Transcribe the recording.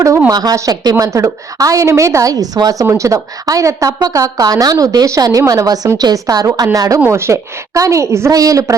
మహాశక్తిమంతుడు, ఆయన మీద విశ్వాసముంచుదాం, ఆయన తప్పక కనాను దేశాన్ని మన వశం చేస్తారు అన్నాడు మోషే. కానీ ఇజ్రాయేలు